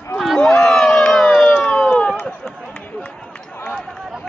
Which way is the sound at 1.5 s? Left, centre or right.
Left.